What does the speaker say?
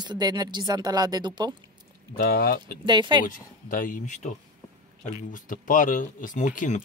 De energizant ăla de după. Da, Da, e fain. Logic. Da, e mișto. Are gust de pară, smochin.